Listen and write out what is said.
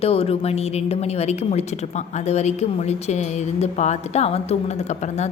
1 மணி 2 மணி வரைக்கும் முழிச்சிட்ருப்பான். அது வரைக்கும் முழிச்சு இருந்து பார்த்துட்டு அவன் தூங்கினதுக்கப்புறம் தான்.